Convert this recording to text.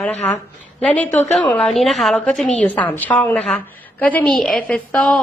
นะคะ และในตัวเครื่องของเรานี้นะคะ เราก็จะมีอยู่ 3 ช่องนะคะ ก็จะมีเอสเปรสโซ่